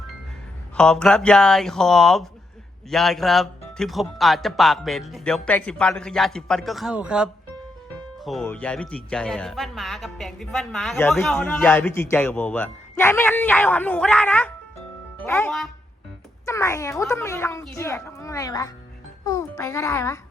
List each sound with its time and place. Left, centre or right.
0.8 s a child's voice: centre